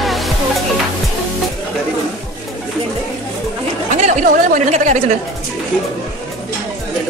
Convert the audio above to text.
അങ്ങനെ ഇത് ഓരോ പോയിന്റ്. എത്ര ക്യാബേജ് ഉണ്ട്?